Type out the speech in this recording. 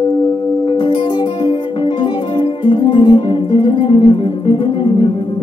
(no speech)